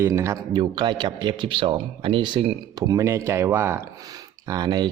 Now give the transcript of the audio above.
นะครับ อยู่ใกล้กับ F12 อันนี้ซึ่งผมไม่แน่ใจว่า ใน